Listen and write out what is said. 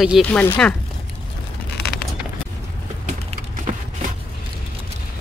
Người Việt mình ha.